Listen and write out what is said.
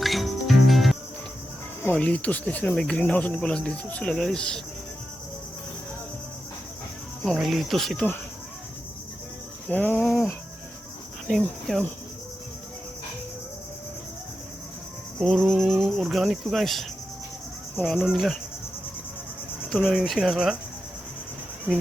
Mga litos din sila. May greenhouse din pala dito sila, guys. Mga litos ito. Yeah. Tanim. Yan. Puro organic to, guys. Mga ano nila. Ito na yung sinasa.